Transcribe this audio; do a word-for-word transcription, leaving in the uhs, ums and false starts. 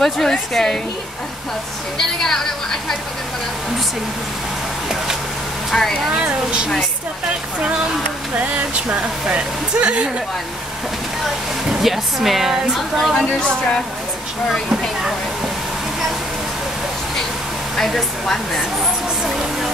It's really scary. Then I got out and I, I tried to hug him, but I I'm just taking pictures. All right, I need to Why don't you step back from the ledge, my friend? One. Yes, man. Under stress, or are you paying for it? I just won this.